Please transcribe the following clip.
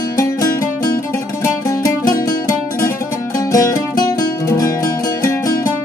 (no speech)